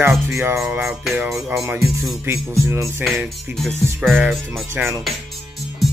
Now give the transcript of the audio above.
Out to y'all out there, all my YouTube peoples, you know what I'm saying? People that subscribe to my channel.